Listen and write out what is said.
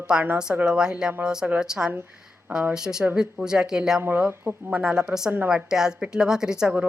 पानं सगळं वाहिल्यामुळं सगळं छान सुशोभित पूजा केल्यामुळं खूप मनाला प्रसन्न वाटते. आज पिठलं भाकरीचा गुरु.